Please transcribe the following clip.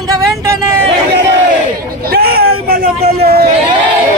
వెంటనే. జై మల్లంపల్లి.